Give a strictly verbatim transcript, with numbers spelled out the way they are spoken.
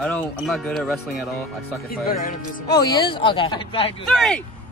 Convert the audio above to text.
I don't, I'm not good at wrestling at all. I suck at fighting. Oh, he is? Okay. Exactly. Three!